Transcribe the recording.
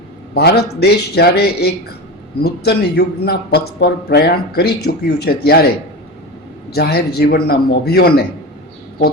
ભારત દેશ જ્યારે એક નૂતન યુગના પથ પર પ્રયાણ કરી ચૂક્યું છે, ત્યારે જાહેર જીવનના મોભીઓને.